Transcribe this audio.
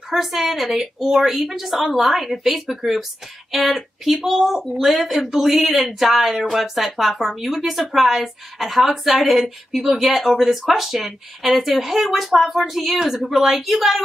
person, or even just online in Facebook groups, and people live and bleed and die their website platform. You would be surprised at how excited people get over this question. And they say, hey, which platform to use? And people are like, you gotta